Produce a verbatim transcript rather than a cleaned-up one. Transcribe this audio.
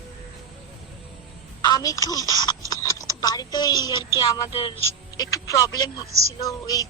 আমি একটু বাড়িতে ওই আর কি আমাদের একটু প্রবলেম হচ্ছিল ওই।